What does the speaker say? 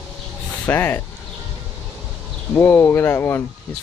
Fat. Whoa, look at that one. He's